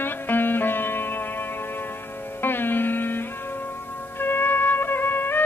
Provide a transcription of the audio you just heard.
(no speech)